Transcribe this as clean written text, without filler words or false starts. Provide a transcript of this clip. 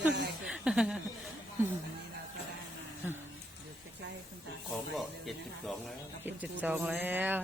ของก็72แล้ว 72แล้ว